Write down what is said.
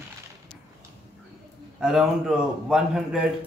Around 100.